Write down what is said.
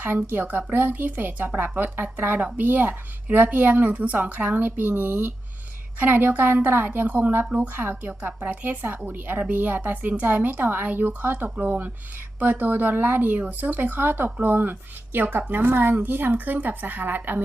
คัญเกี่ยวกับเรื่องที่เฟดจะปรับลดอัตราดอกเบี้ยเหลือเพียง 1-2 ครั้งในปีนี้ ขณะเดียวกันตลาดยังคงรับรู้ข่าวเกี่ยวกับประเทศซาอุดิอาระเบีย ตัดสินใจไม่ต่ออายุข้อตกลงเปโตรดอลลาร์ดีลซึ่งเป็นข้อตกลงเกี่ยวกับน้ำมันที่ทำขึ้นกับสหรัฐอเม